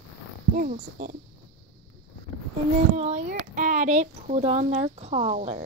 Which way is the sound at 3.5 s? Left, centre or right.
Right.